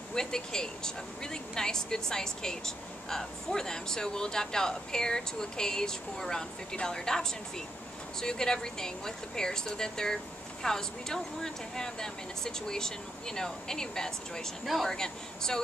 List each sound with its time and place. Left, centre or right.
0.1 s speech: centre
14.6 s speech: centre